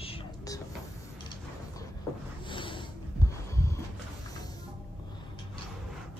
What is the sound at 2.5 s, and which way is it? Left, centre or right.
Snort, centre.